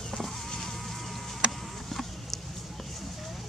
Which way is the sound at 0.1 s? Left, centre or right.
Centre.